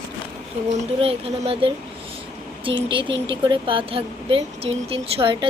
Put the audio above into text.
তো বন্ধুরা, এখানে আমাদের তিনটি তিনটি করে পা থাকবে, 3 3 6টা।